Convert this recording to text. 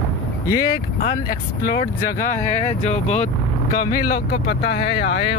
ये एक अनएक्सप्लोर्ड जगह है जो बहुत कम ही लोग को पता है। आए।